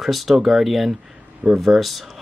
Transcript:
Crystal Guardian Reverse.